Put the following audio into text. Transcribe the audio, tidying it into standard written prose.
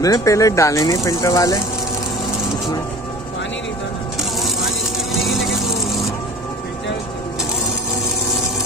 मैंने पहले डाले नहीं फिल्टर वाले, इसमें पानी नहीं था ना, पानी इसमें भी नहीं है, लेकिन वो फिल्टर।